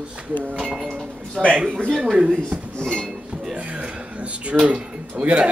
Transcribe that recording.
We're getting released. Yeah, that's true. We gotta.